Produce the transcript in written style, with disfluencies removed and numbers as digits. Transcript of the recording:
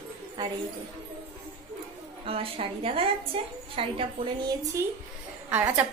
আর এই যে আমার শাড়ি দেখা যাচ্ছে, শাড়িটা পরে নিয়েছি। আর আচ্ছা।